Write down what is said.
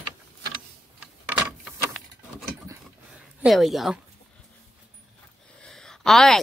There we go. Alright.